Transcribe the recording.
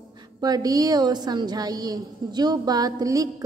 पढ़िए और समझाइए। जो बात लिख।